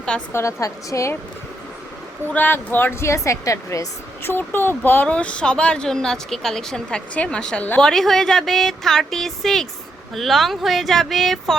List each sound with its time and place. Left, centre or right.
0.3 s a woman's voice: left
2.3 s a woman's voice: left
4.2 s speech: left
5.0 s a woman's voice: centre
7.8 s speech: centre